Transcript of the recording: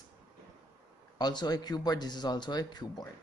also a cuboid, this is also a cuboid.